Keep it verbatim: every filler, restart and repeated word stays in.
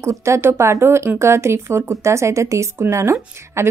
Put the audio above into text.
కుర్తాతో పాటు ఇంకా three four kurtas అయితే తీసుకున్నాను. అవి.